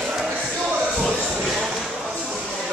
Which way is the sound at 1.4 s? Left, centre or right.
Centre.